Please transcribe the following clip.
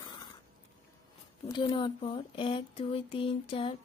উঠিয়ে নেওয়ার পর 1 2 3 4।